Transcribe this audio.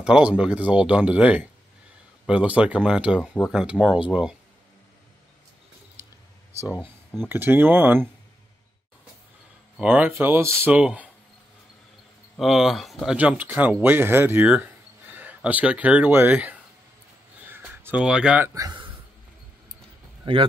I thought I was gonna be able to get this all done today, but it looks like I'm gonna have to work on it tomorrow as well. So I'm gonna continue on. All right, fellas, so I jumped kind of way ahead here. I just got carried away. So I got